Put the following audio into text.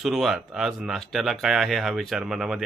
सुरुवात. आज नाश्त्याला काय आहे हा विचार मनामध्ये.